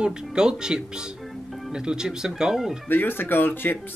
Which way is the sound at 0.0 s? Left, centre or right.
Right.